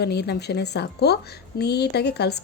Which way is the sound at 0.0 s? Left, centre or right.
Left.